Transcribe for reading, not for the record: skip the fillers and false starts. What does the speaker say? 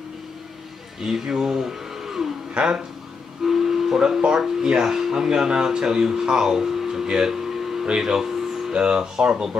If you had for that part, yeah, I'm gonna tell you how to get rid of the horrible.